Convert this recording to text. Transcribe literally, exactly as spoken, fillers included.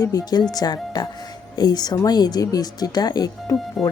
বিকেল চারটা। এই সময় এই যে বৃষ্টিটা একটু পড়ে।